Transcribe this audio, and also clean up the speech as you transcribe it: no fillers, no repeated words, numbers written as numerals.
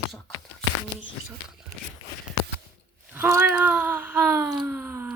Sonsuza kadar, sonsuza kadar. Hayır.